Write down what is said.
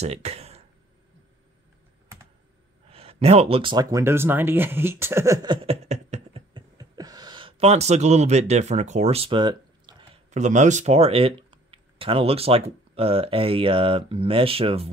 Now it looks like Windows 98. Fonts look a little bit different, of course, but for the most part, it kind of looks like a mesh of